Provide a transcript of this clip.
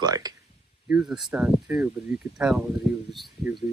Like? He was a stud too, but you could tell that he was a